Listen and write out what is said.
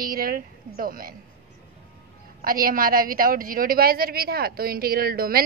Integral domain. और ये हमारा without zero divisor भी था तो इंटीग्रल डोमेन।